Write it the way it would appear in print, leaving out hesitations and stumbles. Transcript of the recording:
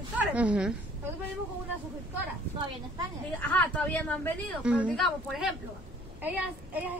Nosotros venimos con una suscriptora. Todavía no están. Ajá, todavía no han venido. Pero digamos, por ejemplo, ellas.